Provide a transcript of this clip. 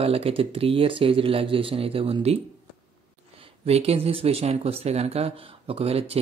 వాళ్ళకైతే 3 years age relaxation అయితే ఉంది. వేకెన్సీస్ విషయానికి వస్తే కనుక ఒకవేళ